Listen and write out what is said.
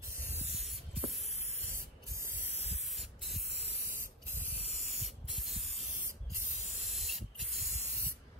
(no speech)